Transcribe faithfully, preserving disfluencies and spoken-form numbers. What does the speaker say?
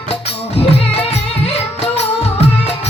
তুই।